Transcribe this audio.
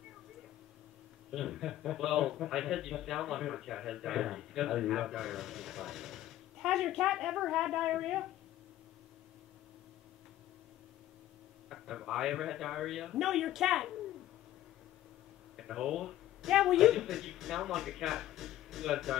Well, I said you sound like my cat has diarrhea. He doesn't have diarrhea. Has your cat ever had diarrhea? Have I ever had diarrhea? No, your cat. No. Yeah, well you... I just said you sound like a cat who has diarrhea.